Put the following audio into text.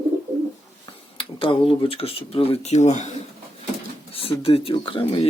Та голубочка, що прилетіла, сидить окремо.